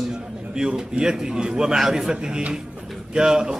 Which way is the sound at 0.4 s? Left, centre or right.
Right.